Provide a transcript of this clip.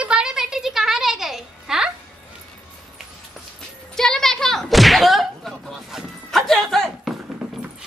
बड़े बेटी जी कहाँ रह गए? हाँ चलो बैठो। हट यहाँ से।